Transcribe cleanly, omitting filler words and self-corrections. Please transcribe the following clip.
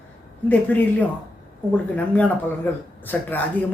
இந்த பீரியட்லையும் உங்களுக்கு நன்மையான பலன்கள் சற்று அதிகமாக.